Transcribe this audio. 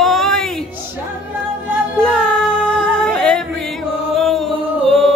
Oi! La, every.